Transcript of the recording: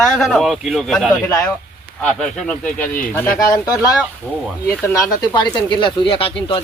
લાયો છે ને? 100 કિલો કે અને તોથી લાયો. આ ફેર શું નામ તે કે હતા કાકા તો જ લાયો. હોવે. એ તો ના નથી પાડી તને કેટલા સૂર્ય કાચીને તો.